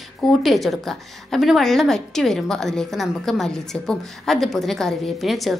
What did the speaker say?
കൂട്ടി വെച്ച് കൊടുക്കുക. പിന്നെ വെള്ളം വറ്റി വരുമ്പോൾ അതിലേക്ക് നമുക്ക് മല്ലിച്ചപ്പും അതുപോലെ തന്നെ കറിവേപ്പിലയും ചേർത്ത്.